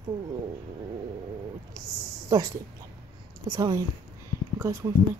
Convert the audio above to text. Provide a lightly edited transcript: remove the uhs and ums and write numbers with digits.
Thursday. Yeah, that's how I am. You guys want to make.